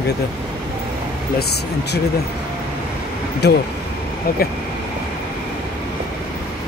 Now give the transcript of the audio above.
Together. Let's enter the door. Okay.